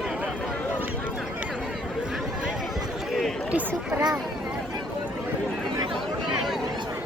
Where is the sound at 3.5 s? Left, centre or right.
Centre.